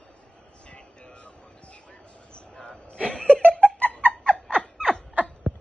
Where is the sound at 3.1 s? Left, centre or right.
Left.